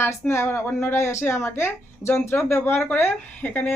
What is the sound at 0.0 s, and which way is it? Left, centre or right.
Speech, left.